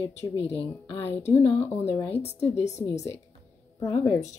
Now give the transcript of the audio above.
Scripture reading. I do not own the rights to this music. Proverbs.